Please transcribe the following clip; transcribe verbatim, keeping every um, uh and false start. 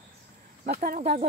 Magkano gagawin?